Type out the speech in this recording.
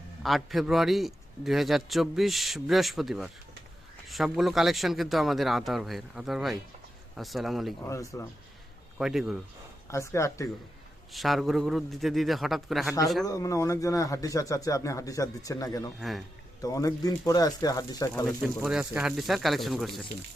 8 ফেব্রুয়ারি 2024 বৃহস্পতিবার। সবগুলো কালেকশন কিন্তু আমাদের আতার ভাইয়ের। আতার ভাই, আসসালামু আলাইকুম। ওয়ালাইকুম। কয়টি গরু? আজকে 8টি গরু। সার গরু গরু দিতে দিতে হঠাৎ করে হাড্ডি সার? সার গরু মানে অনেকজনে হাড্ডি সার চাচ্ছে, আপনি হাড্ডি সার দিচ্ছেন না কেন? হ্যাঁ। তো অনেকদিন পরে আজকে হাড্ডি সার। অনেকদিন পরে আজকে হাড্ডি সার কালেকশন করছেন।